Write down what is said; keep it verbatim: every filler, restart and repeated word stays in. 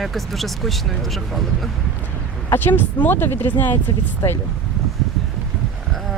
Якось дуже скучно і дуже холодно. А чим мода відрізняється від стилю?